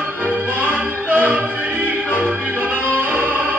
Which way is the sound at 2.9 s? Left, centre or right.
Right.